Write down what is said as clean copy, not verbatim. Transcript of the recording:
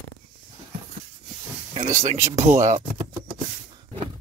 And this thing should pull out.